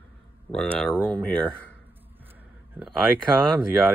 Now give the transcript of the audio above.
Running out of room here. And icons, yada,